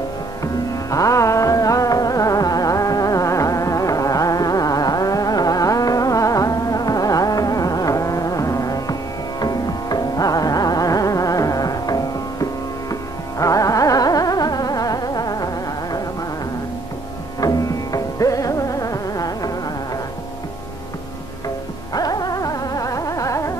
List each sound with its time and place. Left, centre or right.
0.4 s music: left
13.4 s carnatic music: left
17.4 s music: left
21.9 s dog: left